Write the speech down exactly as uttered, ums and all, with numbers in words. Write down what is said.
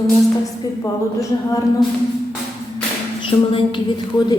У нас так співпало дуже гарно, що маленькі відходи.